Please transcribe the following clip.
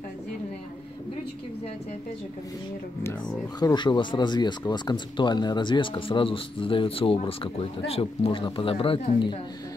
Отдельные брючки взять и опять же комбинировать. Да, хорошая у вас развеска, у вас концептуальная развеска, сразу создается образ какой-то, все можно подобрать. Да.